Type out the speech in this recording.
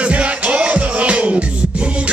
Got all the hoes? Who